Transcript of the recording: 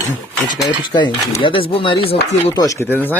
Почекай, почекай. Я десь був нарізав ті лоточки, ти не знаєш?